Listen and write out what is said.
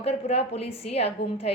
મકરપુરા પોલીસે આ ગુમ થઈ.